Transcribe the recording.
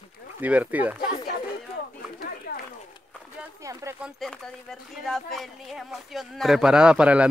Divertida. Yo siempre contenta, divertida, feliz, emocionada. Preparada para la